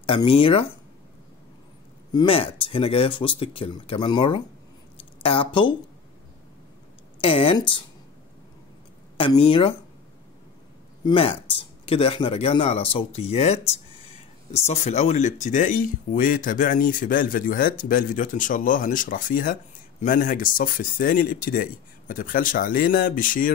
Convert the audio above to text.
أميرة، mat. هنا جاية في وسط الكلمة. كمان مرة: apple، ant، أميرة، mat. كده إحنا رجعنا على صوتيات الصف الأول الابتدائي، وتابعني في باقي الفيديوهات. باقي الفيديوهات إن شاء الله هنشرح فيها منهج الصف الثاني الابتدائي. ما تبخلش علينا ب share.